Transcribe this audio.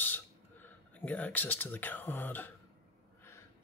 I can get access to the card.